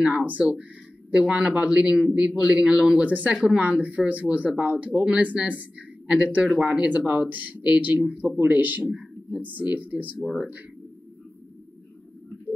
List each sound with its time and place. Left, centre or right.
0.0 s speech: centre